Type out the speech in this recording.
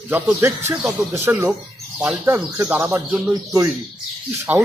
যত দেখছে তত দেশের লোক পাল্টা রুখে দাঁড়াবার জন্যই তৈরি। কি সাহস!